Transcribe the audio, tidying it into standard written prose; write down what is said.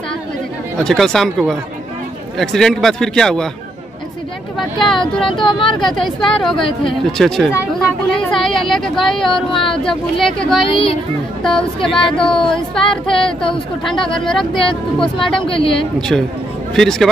7 बजे का। अच्छा, कल शाम को हुआ। एक्सीडेंट के बाद फिर क्या हुआ? एक्सीडेंट के बाद क्या, तुरंत वो मर गए थे, एक्सपायर हो गए थे। अच्छा। पुलिस आई लेके गई और वहाँ जब वो लेके गई तो उसके बाद वो एक्सपायर थे तो उसको ठंडा घर में रख दिए पोस्टमार्टम के लिए। अच्छा, फिर इसके बाद?